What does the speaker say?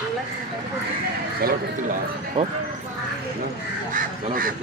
செலவு கொடுத்துக்கலாம். செலவு.